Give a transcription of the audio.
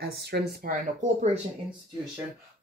Has transpired in a corporation institution.